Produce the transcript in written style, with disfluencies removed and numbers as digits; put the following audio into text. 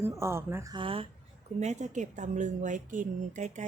ออกนะคะ คุณแม่จะเก็บตำลึงไว้กินใกล้ๆ